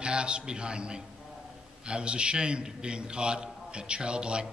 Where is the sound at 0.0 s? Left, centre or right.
Centre.